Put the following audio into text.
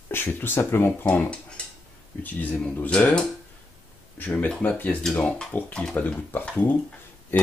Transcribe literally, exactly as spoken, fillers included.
Je vais tout simplement prendre, utiliser mon doseur. Je vais mettre ma pièce dedans pour qu'il n'y ait pas de gouttes partout.